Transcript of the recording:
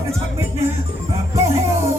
กระชับมิตรนะฮะ โอ้โห